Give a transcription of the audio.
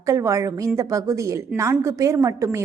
மக்கள் வாழும் இந்த பகுதியில் 4 பேர் மட்டுமே.